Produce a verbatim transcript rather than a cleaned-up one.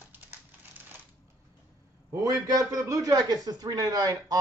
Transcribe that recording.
We've got for the Blue Jackets, the three ninety-nine.